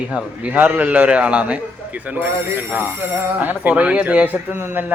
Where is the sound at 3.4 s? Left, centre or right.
Right.